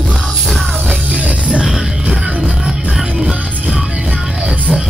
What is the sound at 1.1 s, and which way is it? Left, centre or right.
Music, right.